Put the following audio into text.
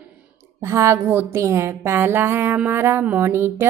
भाग होते हैं। पहला है हमारा मॉनिटर।